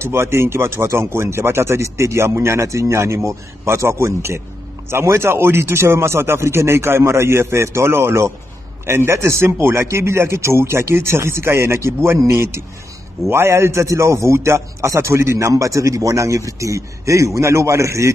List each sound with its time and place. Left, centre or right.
0.0 s a man's voice: right